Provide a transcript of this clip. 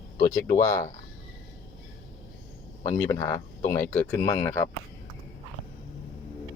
ตรวจเช็คดูว่า มันมีปัญหาตรงไหนเกิดขึ้นมั่งนะครับ